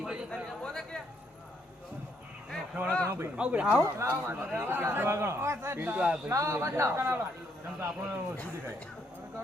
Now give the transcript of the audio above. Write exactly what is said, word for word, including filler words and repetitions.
આવો.